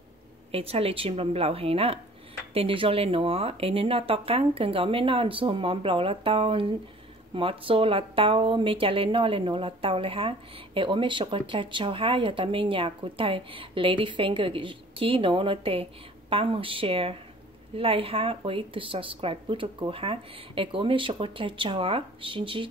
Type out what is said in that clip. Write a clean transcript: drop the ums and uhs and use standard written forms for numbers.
Es txhaj le tsis nplaum nplaum heev na. Tes nws zoo le nuav es nws noj tau qaab kawg nkaus, mej noj ntxuag mov nplaum los tau, mov txua los tau, mej ca le noj le nuav los tau le hab. Es ua mej suav dlawg tsaug hab, yog tas mej nyam kuv tais lady finger kib nuav no tes paab moog share, like hab ua ib tug subscribe pub rua kuv hab. Es kuv ua mej suav dlawg tsaug os, sib ntsib.